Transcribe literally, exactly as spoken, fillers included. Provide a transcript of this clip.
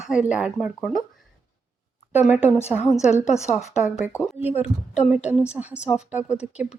ಇಲ್ಲಿ ಆ್ಯಡ್ ಮಾಡಿಕೊಂಡು ಟೊಮೆಟೊನೂ ಸಹ ಒಂದು ಸ್ವಲ್ಪ ಸಾಫ್ಟ್ ಆಗಬೇಕು. ಅಲ್ಲಿವರೆಗೂ ಟೊಮೆಟೊನೂ ಸಹ ಸಾಫ್ಟ್ ಆಗೋದಕ್ಕೆ.